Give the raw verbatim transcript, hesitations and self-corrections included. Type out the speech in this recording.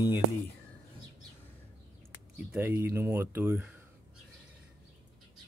Ali que tá aí no motor.